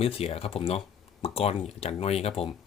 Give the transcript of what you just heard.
มาเลเซียครับผมเนาะ เมื่อก่อนนี่อาจารย์น้อยครับผม